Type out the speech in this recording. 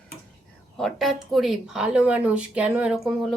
হঠাৎ করে ভালো মানুষ কেন এরকম হলো?